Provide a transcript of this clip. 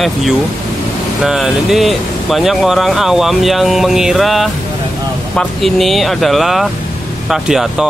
FU. Nah, ini banyak orang awam yang mengira part ini adalah radiator.